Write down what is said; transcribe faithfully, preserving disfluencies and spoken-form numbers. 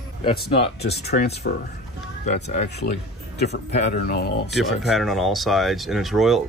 That's not just transfer. That's actually different pattern on all sides. Different pattern on all sides, and it's royal.